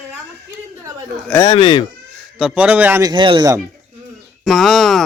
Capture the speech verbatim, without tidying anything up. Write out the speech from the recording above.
এ আমি তোর পরে ভাই আমি খেয়ে নিলাম মা।